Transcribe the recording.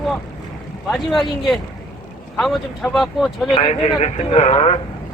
마지막인 게 방어 좀 잡았고 저녁에 회나 좀 됐습니다.